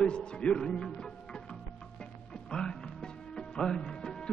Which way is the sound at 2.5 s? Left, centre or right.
Centre.